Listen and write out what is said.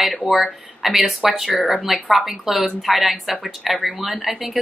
Or I made a sweatshirt, or I'm like cropping clothes and tie-dyeing stuff, which everyone I think has